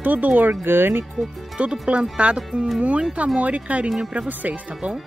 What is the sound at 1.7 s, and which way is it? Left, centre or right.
Speech, right.